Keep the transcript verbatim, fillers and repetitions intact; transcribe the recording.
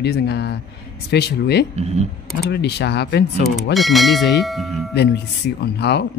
Using a special way. Mhm. That already sha happen. So wacha tumalize hii, then we'll see on how.